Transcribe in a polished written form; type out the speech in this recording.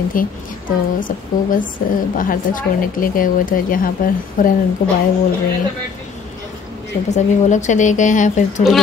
थी, तो सबको बस बाहर तक छोड़ने के लिए गए हुए थे। यहाँ पर हुरैन उनको बाय बोल रही हैं। तो बस अभी वो लोग चले गए हैं, फिर थोड़ी।